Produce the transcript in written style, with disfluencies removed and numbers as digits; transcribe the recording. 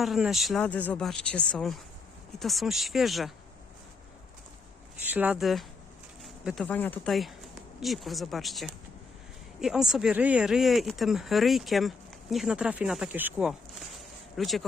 Czarne ślady, zobaczcie, są. I to są świeże ślady bytowania tutaj dzików, zobaczcie. I on sobie ryje, ryje i tym ryjkiem niech natrafi na takie szkło. Ludzie.